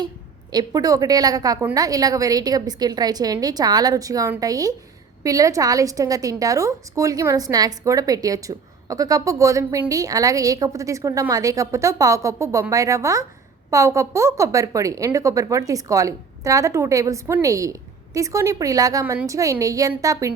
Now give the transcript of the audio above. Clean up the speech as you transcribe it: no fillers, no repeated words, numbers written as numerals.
ఎప్పుడు ఒకటేలాగా కాకుండా ఇలాగ వెరైటీగా బిస్కెట్లు ట్రై చేయండి, చాలా రుచిగా ఉంటాయి. పిల్లలు చాలా ఇష్టంగా తింటారు. స్కూల్కి మనం స్నాక్స్ కూడా పెట్టేయచ్చు. ఒక కప్పు గోధుమ పిండి, అలాగే ఏ కప్పుతో తీసుకుంటామో అదే కప్పుతో పావు కప్పు బొంబాయి రవ్వ, పావు కప్పు కొబ్బరి పొడి, ఎండు కొబ్బరి పొడి తీసుకోవాలి. తర్వాత 2 టేబుల్ స్పూన్ నెయ్యి తీసుకొని ఇప్పుడు ఇలాగా మంచిగా ఈ నెయ్యి అంతా పిండి.